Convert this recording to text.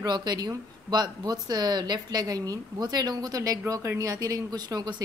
Draw कर रही हूँ, बहुत left leg I mean. बहुत सारे लोगों को तो लेग ड्रॉ करनी आती है, लेकिन कुछ लोगों को।